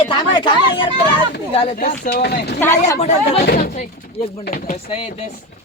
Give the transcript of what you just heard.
थांबा थांबा यार, आज घालत. 10 सवा नाही. एक बंडल, एक बंडल. कसं आहे 10.